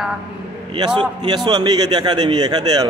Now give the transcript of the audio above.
E a sua amiga de academia, cadê ela?